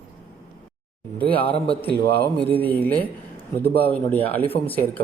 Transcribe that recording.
என்று ஆரம்பத்தில் வாவும் இறுதியிலே நுதுபாவினுடைய அலிஃபும் சேர்க்க.